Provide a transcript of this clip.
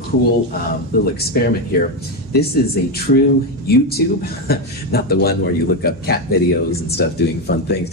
Cool little experiment here. This is a true YouTube, not the one where you look up cat videos and stuff doing fun things.